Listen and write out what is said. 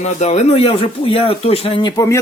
Надали. Ну, я точно не пам'ятаю.